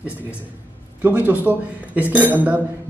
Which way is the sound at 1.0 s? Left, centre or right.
Right.